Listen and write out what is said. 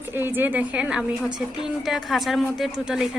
এই যে দেখেন, আমি হচ্ছে তিনটা খাঁচার মধ্যে টোটাল এখানে।